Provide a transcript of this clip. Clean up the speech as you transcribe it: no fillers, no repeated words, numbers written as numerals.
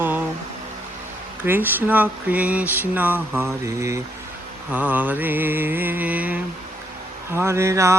Krishna Krishna Hare Hare, Hare.